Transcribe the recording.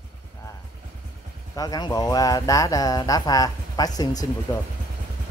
Có gắn bộ đá pha phát sinh sinh phụ trường.